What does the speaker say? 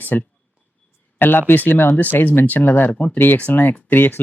XL. எல்லா பீஸ்லையுமே வந்து size மென்ஷனில் தான் இருக்கும். 3XLனா 3XL.